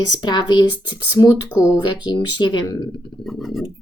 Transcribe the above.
Sprawy, jest w smutku, w jakimś, nie wiem,